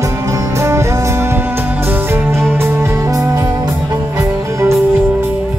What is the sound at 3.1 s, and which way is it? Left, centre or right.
Music, right.